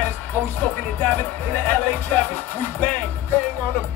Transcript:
While we smoking and diving in the LA traffic. We bang, bang on the.